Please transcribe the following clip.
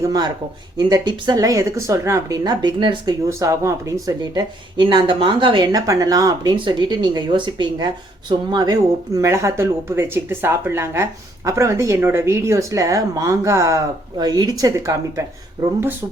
அதிகமாக இருக்கும். இந்த டிப்ஸ் எல்லாம் எதுக்கு சொல்கிறேன் அப்படின்னா பிகினர்ஸ்க்கு யூஸ் ஆகும் அப்படின்னு சொல்லிட்டு. இன்னும் அந்த மாங்காவை என்ன பண்ணலாம் அப்படின்னு சொல்லிட்டு நீங்கள் யோசிப்பீங்க. சும்மாவே மிளகாத்தூள் உப்பு வச்சுக்கிட்டு சாப்பிட்லாங்க. அப்புறம் வந்து என்னோட வீடியோஸில் மாங்காய் இடித்தது காமிப்பேன். ரொம்ப.